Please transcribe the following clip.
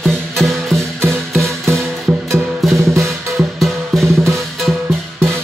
(no speech)